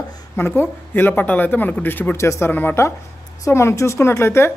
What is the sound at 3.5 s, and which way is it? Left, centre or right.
A woman's voice, left.